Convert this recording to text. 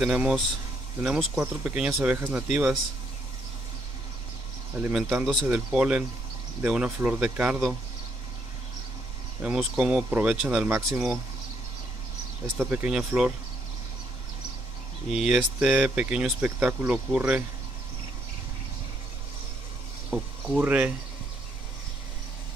Tenemos cuatro pequeñas abejas nativas alimentándose del polen de una flor de cardo. Vemos cómo aprovechan al máximo esta pequeña flor, y este pequeño espectáculo ocurre.